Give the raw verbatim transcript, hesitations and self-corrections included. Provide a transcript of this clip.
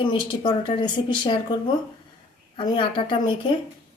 মিষ্টি পরোটার recipe share করব। আমি আটাটা মেখে।